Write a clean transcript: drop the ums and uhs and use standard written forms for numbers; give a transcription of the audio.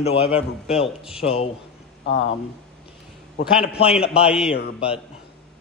I've ever built, so we're kind of playing it by ear, but.